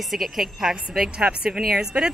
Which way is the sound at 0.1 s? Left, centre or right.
Centre.